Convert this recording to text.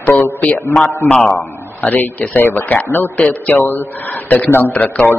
ពោលពាក្យម៉ត់ហ្មង រាជសេវកៈនោះទើបចូលទៅក្នុងត្រកូល។